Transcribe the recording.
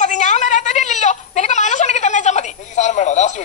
മതി, ഞാൻ തരാത്തതില്ലല്ലോ. നിനക്ക് മനസ്സുണ്ടെങ്കിൽ തന്നേച്ചാ മതി. ഈ സാധനം വേണോ? ലാസ്റ്റ്.